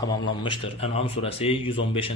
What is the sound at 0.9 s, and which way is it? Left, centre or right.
Speech, centre.